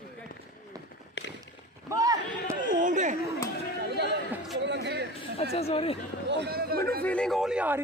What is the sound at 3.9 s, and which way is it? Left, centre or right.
Chatter, right.